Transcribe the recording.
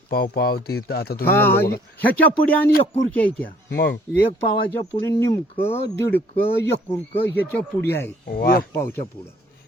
पाव पाव ती आता तुम्ही म्हणलं बघा. ह्याच्या पुढे आणि एक कुरक्या आहे त्या. मग एक पावाच्या पुढे निमकं, दीडकं, एक कुरकं ह्याच्या पुढे आहे. वा. एक पावच्या पुढं.